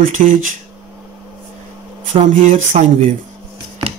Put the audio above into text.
Voltage from here sine wave.